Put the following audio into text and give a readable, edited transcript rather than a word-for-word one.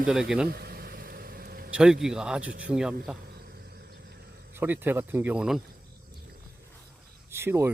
들에게는 절기가 아주 중요합니다. 서리태 같은 경우는 7월